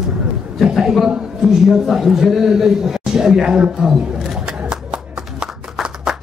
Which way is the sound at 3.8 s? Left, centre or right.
Centre.